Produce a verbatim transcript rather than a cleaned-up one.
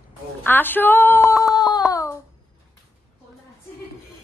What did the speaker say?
আসো।